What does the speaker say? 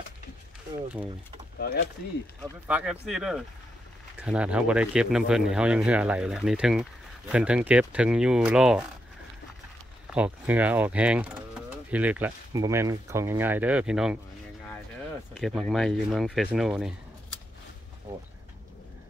ເອີ ຝາກ FC ເອົາໄປຝາກ FC ເດີ. ຂະໜາດເຮົາບໍ່ໄດ້ເກັບນຳເພິ່ນນີ້ ເຮົາຍັງເຫື່ອໄຫຼແລ້ວ. ນີ້ເທິງເພິ່ນເທິງເກັບເທິງຍູ້ລໍ້ ອອກເຫື່ອອອກແຮງ. ພິລຶກລະ ບໍ່ແມ່ນຂອງງ່າຍໆເດີພີ່ນ້ອງ. ງ່າຍໆເດີ ເກັບໝາກໄມ້ຢູ່ເມືອງເຟຣສໂນນີ້. ໂອ້.